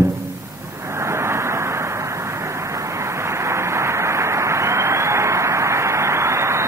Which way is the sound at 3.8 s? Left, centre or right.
Right.